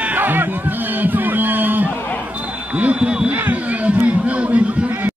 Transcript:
Incomplete pass. He's